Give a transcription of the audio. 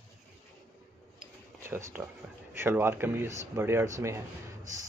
अच्छा स्टफ़ है। शलवार कमीज़ बड़े अर्ज़ में है।